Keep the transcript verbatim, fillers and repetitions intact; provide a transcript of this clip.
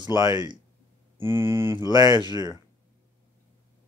Like mm, last year.